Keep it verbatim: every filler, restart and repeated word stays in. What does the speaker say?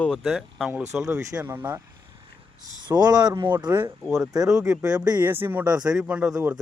நான் உங்களுக்கு சொல்கிற விஷயம் என்னென்னா, சோலார் மோட்ரு ஒரு தெருவுக்கு இப்போ எப்படி ஏசி மோட்டார் சரி பண்ணுறதுக்கு ஒரு.